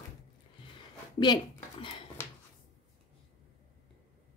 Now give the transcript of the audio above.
Bien.